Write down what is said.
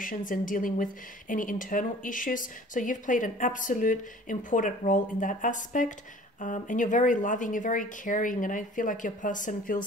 And dealing with any internal issues. So you've played an absolute important role in that aspect. And you're very loving, you're very caring, and I feel like your person feels